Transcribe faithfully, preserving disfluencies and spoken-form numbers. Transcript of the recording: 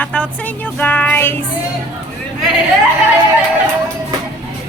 Shoutout sa inyo, guys.